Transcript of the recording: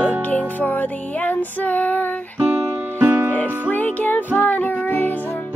Looking for the answer. If we can find a reason.